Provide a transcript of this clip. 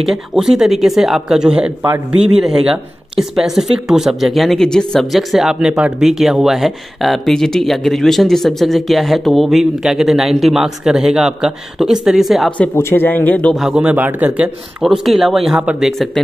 ठीक है, उसी तरीके से आपका जो है पार्ट बी भी रहेगा specific to subject, यानी कि जिस सब्जेक्ट से आपने पार्ट बी किया हुआ है, पीजीटी या ग्रेजुएशन जिस सब्जेक्ट से किया है तो वो भी क्या कहते हैं 90 मार्क्स का रहेगा आपका। तो इस तरीके से आपसे पूछे जाएंगे दो भागों में बांट करके। और उसके अलावा यहाँ पर देख सकते हैं।